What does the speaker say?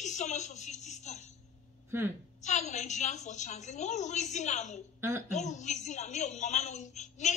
You so much for 50 stars. Tag Nigerian for translate. No reason am o. No reason am. Me your mama no. Me.